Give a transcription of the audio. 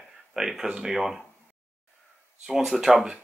that you're presently on. So once the tab